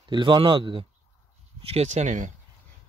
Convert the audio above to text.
Telefonni ol dedim. Uchga aytsan.